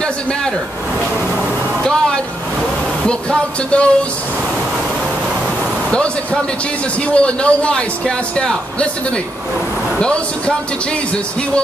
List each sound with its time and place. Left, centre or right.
1.9 s a sound: centre
3.1 s a man's voice: centre
7.1 s a man's voice: centre